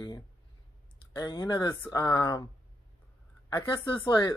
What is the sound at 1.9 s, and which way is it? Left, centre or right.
Speech, left.